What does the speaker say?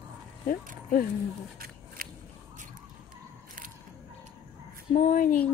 Morning.